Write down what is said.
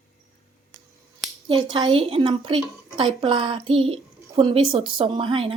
ยายใช้น้ำพริกไตปลาที่คุณวิสุทธ์ส่งมาให้นะ